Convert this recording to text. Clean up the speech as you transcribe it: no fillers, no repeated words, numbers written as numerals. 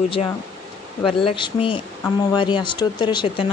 పూజ, వరలక్ష్మి అమ్మవారి అష్టోత్తర.